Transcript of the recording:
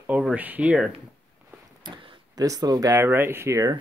Over here, this little guy right here.